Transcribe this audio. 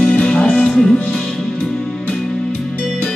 가슴 시린.